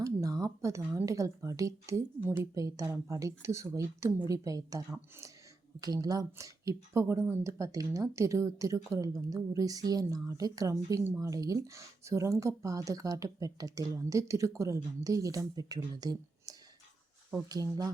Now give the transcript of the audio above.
40 ஆண்டுகள் படித்து மொழிபெயர்த்தாராம். படித்து சுவைத்து மொழிபெயர்த்தாராம். ஓகேங்களா? இப்போ கூட வந்து பார்த்திங்கன்னா திருக்குறள் வந்து உருசிய நாடு கிரம்பிங் மாலையில் சுரங்க பாதுகாப்பு பெட்டத்தில் வந்து திருக்குறள் வந்து இடம் பெற்றுள்ளது. ஓகேங்களா?